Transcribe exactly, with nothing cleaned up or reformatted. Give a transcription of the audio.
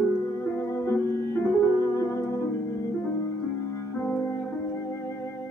(no speech)